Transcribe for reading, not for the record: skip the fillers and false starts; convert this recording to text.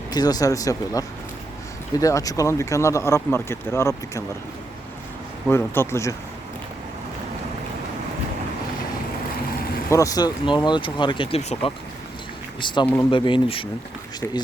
Pizza servisi yapıyorlar. Bir de açık olan dükkanlar da Arap marketleri, Arap dükkanları. Buyurun tatlıcı. Burası normalde çok hareketli bir sokak. İstanbul'un bebeğini düşünün. İşte.